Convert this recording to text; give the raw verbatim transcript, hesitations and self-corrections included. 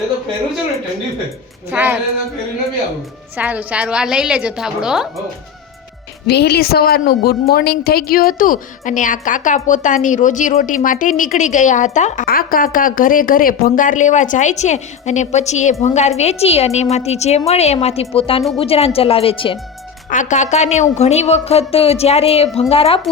એ તો પહેરું છે ને ઠંડી સારું. પહેરીને બી આવું. સારું સારું, આ લઈ લેજો ધાબળો હો. હો. વહેલી સવારનું ગુડ મોર્નિંગ થઈ ગયું હતું અને આ કાકા પોતાની રોજીરોટી માટે નીકળી ગયા હતા. આ કાકા ઘરે ઘરે ભંગાર લેવા જાય છે અને પછી એ ભંગાર વેચી અને એમાંથી જે મળે એમાંથી પોતાનું ગુજરાન ચલાવે છે. આ કાકાને હું ઘણી વખત જ્યારે ભંગાર આપું.